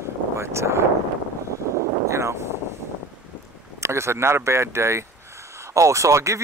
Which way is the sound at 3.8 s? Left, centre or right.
Right.